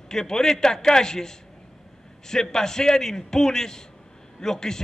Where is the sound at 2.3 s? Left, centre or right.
Centre.